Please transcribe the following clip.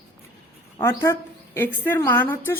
অর্থাৎ এক্স এর মান হচ্ছে।